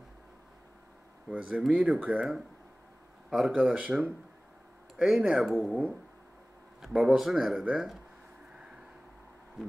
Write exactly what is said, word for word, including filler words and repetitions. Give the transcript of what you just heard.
Ve zemiluke arkadaşın eyne ebuhu babası nerede?